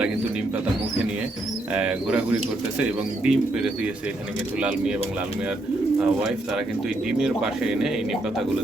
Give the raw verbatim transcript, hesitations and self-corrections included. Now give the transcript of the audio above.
কিন্তু নিম পাতা মুখে নিয়ে ঘোরাঘুরি করতেছে এবং ডিম পেড়ে দিয়েছে এখানে কিন্তু লালমিয়া এবং লালমিয়ার ওয়াইফ, তারা কিন্তু এই ডিমের পাশে এনে এই নিম পাতাগুলো।